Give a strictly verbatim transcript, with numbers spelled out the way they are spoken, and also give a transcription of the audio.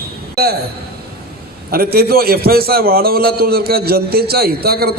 अरे, ते जो F S I वाढवला, तो जर का जनतेच्या हिताकरता.